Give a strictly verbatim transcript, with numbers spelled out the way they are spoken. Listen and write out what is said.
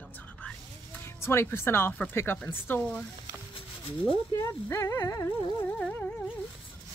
Don't tell nobody. twenty percent off for pickup in store. Look at this.